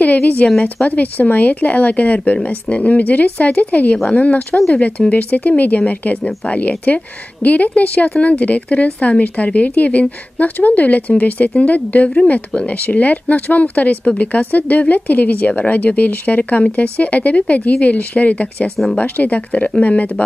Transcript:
Televiziya, Mətbuat və İctimaiyyətlə Əlaqələr Bölməsinin müdiri Səadət Əliyevanın Naxçıvan Dövlət Universiteti Media Mərkəzinin fəaliyyəti, Qeyrət Nəşriyyatının direktoru Samir Tarverdiyevin Naxçıvan Dövlət Universitetində dövrü mətbu nəşrlər, Naxçıvan Muxtar Respublikası Dövlət Televiziya və Radio Verilişləri Komitəsi Ədəbi Bədii Verilişlər Redaksiyasının baş redaktoru Məmməd.